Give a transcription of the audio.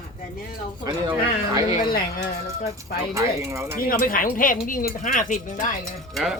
แต่เนี้ยเราส่ง อันนี้เราขายเอง มันเป็นแหล่งแล้วก็ไป เราขาย เรื่อย เองเรานั่น ยิ่งเอาไปขายกรุงเทพยิ่ง50ยังได้เลย แล้ว